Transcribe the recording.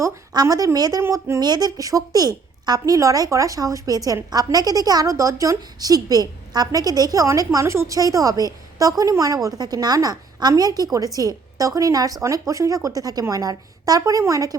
আমাদের মেয়েদের শক্তি, আপনি লড়াই করার সাহস পেয়েছেন, আপনাকে দেখে আরও 10 জন শিখবে, আপনাকে দেখে অনেক মানুষ উৎসাহিত হবে। তখনই ময়না বলতে থাকে, না না, আমি আর কি করেছি। তখনই নার্স অনেক প্রশংসা করতে থাকে ময়নার। তারপরে ময়নাকে।